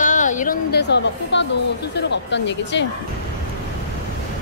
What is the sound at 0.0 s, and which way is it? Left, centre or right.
A woman's voice, left.